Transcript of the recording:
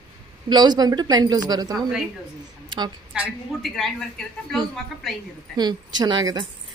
Blouse ಬಂದ್ಬಿಟ್ಟು plain blouse ಬರುತ್ತೆ ma'am? Plain blouse ಇರುತ್ತೆ. ಓಕೆ. ಸ್ಯಾರಿ ಪೂರ್ತಿ ಗ್ರ್ಯಾಂಡ್ ವರ್ಕ್ ಇರುತ್ತೆ, ಬ್ಲೌಸ್ ಮಾತ್ರ ಪ್ಲೈನ್ ಇರುತ್ತೆ. ಚೆನ್ನಾಗಿದೆ.